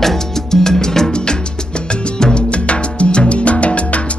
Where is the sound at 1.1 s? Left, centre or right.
Left.